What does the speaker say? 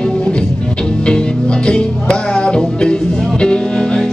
I can't buy no beer.